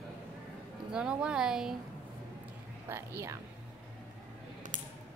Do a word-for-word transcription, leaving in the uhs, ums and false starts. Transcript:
I don't know why, but yeah.